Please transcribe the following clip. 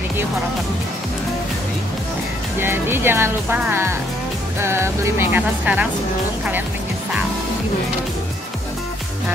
Ini for. Jadi jangan lupa beli Meikarta sekarang sebelum kalian menyesal. Nah,